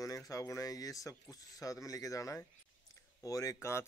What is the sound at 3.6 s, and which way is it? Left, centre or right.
Speech, left.